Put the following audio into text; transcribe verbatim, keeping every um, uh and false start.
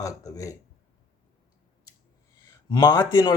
ಆಗ್ತವೆ. ಮಾತಿನೊಳಗೆ.